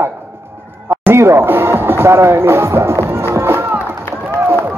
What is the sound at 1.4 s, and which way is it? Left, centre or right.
Music, right.